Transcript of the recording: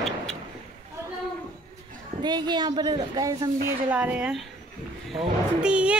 देखिए यहाँ पर गाइस हम दिए जला रहे हैं। दिए।